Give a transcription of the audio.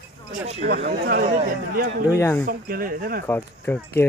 Dub yeej khov kawg kiag.